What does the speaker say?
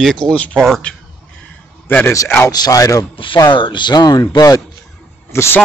Vehicle is parked that is outside of the fire zone, but the sign.